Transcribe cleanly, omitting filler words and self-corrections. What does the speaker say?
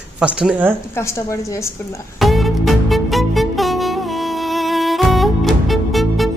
First కష్టపడి చేసుకున్నా.